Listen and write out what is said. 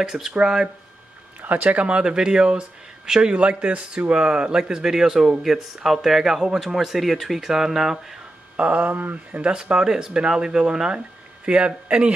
Subscribe. Check out my other videos. Be sure you like this to like this video so it gets out there. I got a whole bunch of more Cydia tweaks on now. And that's about it. It's been Oliville 09. If you have any